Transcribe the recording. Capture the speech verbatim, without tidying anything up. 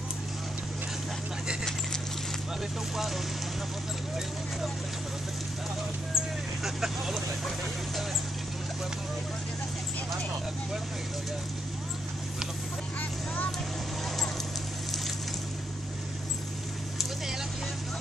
¿Has visto un cuadro, una foto de los güeyes?